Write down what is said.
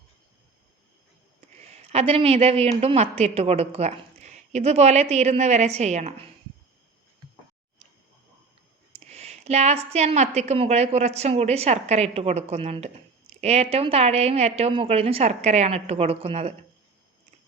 അതിന് മീതെ വീണ്ടും മത്തി ഇട്ട് കൊടുക്കുക. ഇതുപോലെ തീരുന്നവരെ ചെയ്യണം. ലാസ്റ്റ് ഞാൻ മത്തിക്ക് മുകളിൽ കുറച്ചും കൂടി ശർക്കര ഇട്ട് കൊടുക്കുന്നുണ്ട്. ഏറ്റവും താഴെയും ഏറ്റവും മുകളിലും ശർക്കരയാണ് ഇട്ട് കൊടുക്കുന്നത്.